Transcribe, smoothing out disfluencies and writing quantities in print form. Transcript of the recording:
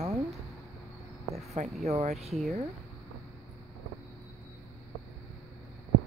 The front yard here.